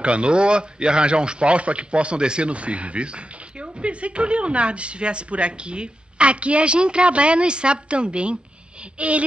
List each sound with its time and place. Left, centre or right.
0.0 s speech: right
2.5 s speech: right
8.9 s a sound: right